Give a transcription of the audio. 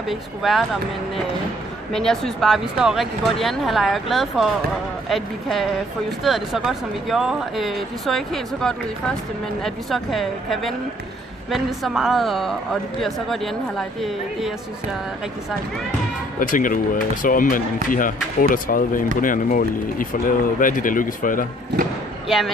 Ikke skulle være der, men jeg synes bare, at vi står rigtig godt i anden halvleg og er glad for, at vi kan få justeret det så godt, som vi gjorde. Det så ikke helt så godt ud i første, men at vi så kan vende det så meget, og det bliver så godt i anden halvleg, det jeg synes jeg er rigtig sejt. Hvad tænker du så omvendt om de her 38 imponerende mål, I får lavet? Hvad er det, der lykkes for jer der? Jamen,